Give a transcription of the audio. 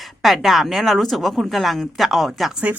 แปดดาบเนี่ยเรารู้สึกว่าคุณกำลังจะออกจาก safe